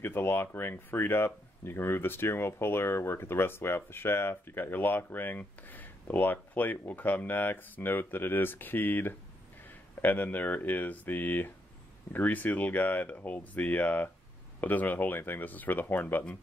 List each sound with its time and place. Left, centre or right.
0.0 s speech: left